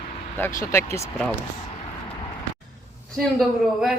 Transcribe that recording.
Так що такі справи. Всім доброго вечора.